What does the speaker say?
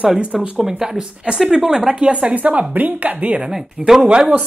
Lista nos comentários. É sempre bom lembrar que essa lista é uma brincadeira, né? Então não vai você